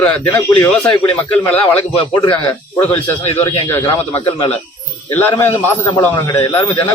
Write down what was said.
தினக்கூலி விவசாய கூலி மக்கள் மேலதான் வழக்கு போட்டிருக்காங்க கூடக்கோயில் ஸ்டேஷன். இது வரைக்கும் எங்க கிராமத்து மக்கள் மேல எல்லாருமே வந்து மாச சம்பளம் வாங்குறவங்க கிடையாது. எல்லாருமே தின